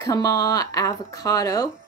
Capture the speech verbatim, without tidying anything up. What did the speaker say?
Kama avocado.